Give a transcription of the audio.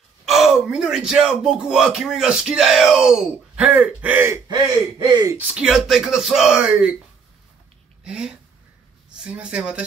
あ、みのりちゃん、僕は君が好きだよ。 Hey, hey, hey, hey、付き合ってください。え、すいません、私。